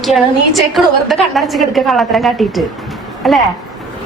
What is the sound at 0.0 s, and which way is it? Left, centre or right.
A woman's voice, centre.